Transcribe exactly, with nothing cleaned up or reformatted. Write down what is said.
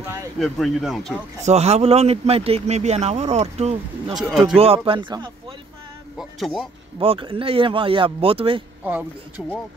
Yeah, bring you down too. So how long it might take? Maybe an hour or two to, to To, uh, to get go up and come. About forty-five To walk? Walk? No, yeah, yeah, both way. Uh, to walk.